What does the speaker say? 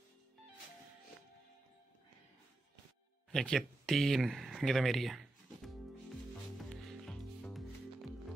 एक ये 3, ये तो मेरी है।